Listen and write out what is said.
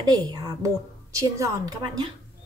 Để bột chiên giòn các bạn nhé.